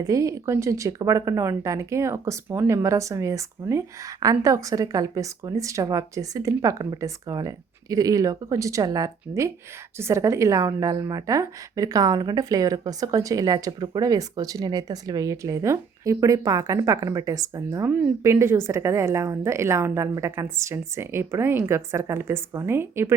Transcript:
అది కొంచెం చిక్కబడకుండా ఉండటానికి ఒక స్పూన్ నిమ్మరసం వేసుకొని అంతా ఒకసారి కలిపేసుకొని స్టవ్ ఆఫ్ చేసి దీన్ని పక్కన పెట్టేసుకోవాలి. ఇది ఈలోపు కొంచెం చల్లారుతుంది. చూసారు కదా, ఇలా ఉండాలన్నమాట. మీరు కావాలనుకుంటే ఫ్లేవర్ కోసం కొంచెం ఇలాచి పొడి కూడా వేసుకోవచ్చు. నేనైతే అసలు వేయట్లేదు. ఇప్పుడు ఈ పాకాన్ని పక్కన పెట్టేసుకుందాం. పిండి చూసారు కదా ఎలా ఉందో, ఇలా ఉండాలన్నమాట కన్సిస్టెన్సీ. ఇప్పుడు ఇంకొకసారి కలిపేసుకొని ఇప్పుడు.